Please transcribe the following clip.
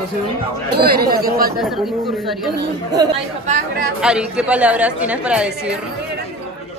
Tú eres la que falta hacer discurso, Ariana. Ay, papá, gracias. Ari, ¿qué palabras tienes para decir?